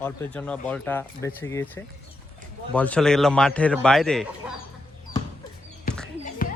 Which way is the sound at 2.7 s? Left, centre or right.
Centre.